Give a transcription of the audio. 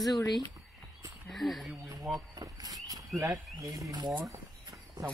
Zuri. We walk flat, maybe more.